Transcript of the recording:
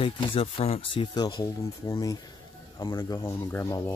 Take these up front, see if they'll hold them for me. I'm gonna go home and grab my wallet.